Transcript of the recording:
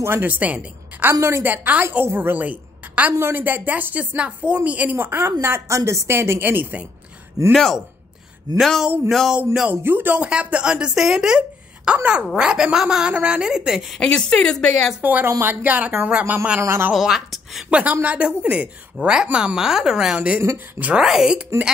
Understanding. I'm learning that I overrelate. I'm learning that that's just not for me anymore. I'm not understanding anything. No, no, no, no. You don't have to understand it. I'm not wrapping my mind around anything. And you see this big ass forehead. Oh my God, I can wrap my mind around a lot. But I'm not doing it. Wrap my mind around it. Drake.